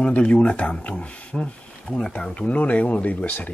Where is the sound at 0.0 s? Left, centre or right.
Left.